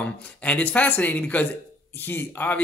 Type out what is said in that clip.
And it's fascinating because he